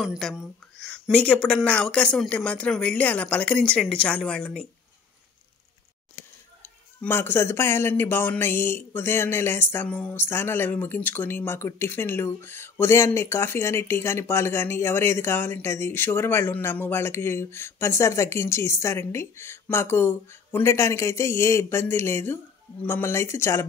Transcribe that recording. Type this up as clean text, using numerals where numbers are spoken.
ఉంటాము. మీకు ఎప్పుడన్నా అవకాశం ఉంటే మాత్రం వెళ్ళి అలా పలకరించండి చాలు వాళ్ళని. మాకు సదుపాయాలన్నీ బాగున్నాయి. ఉదయాన్నే లేస్తాము, స్నానాలు అవి ముగించుకొని మాకు టిఫిన్లు, ఉదయాన్నే కాఫీ కానీ టీ కానీ పాలు కానీ ఎవరు ఏది కావాలంటే అది. షుగర్ వాళ్ళు ఉన్నాము, వాళ్ళకి పంచదార తగ్గించి ఇస్తారండి. మాకు ఉండటానికైతే ఏ ఇబ్బంది లేదు. మమ్మల్ని అయితే చాలా.